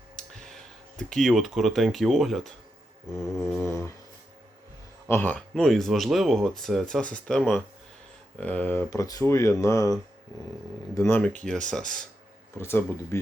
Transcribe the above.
Такий от коротенький огляд. Ага, ну і з важливого, це ця система працює на Dynamic ESS. Про це буде більше.